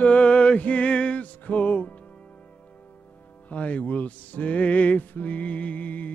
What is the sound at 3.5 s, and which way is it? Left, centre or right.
Music, left.